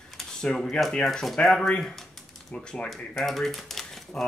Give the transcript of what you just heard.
So we got the actual battery. Looks like a battery.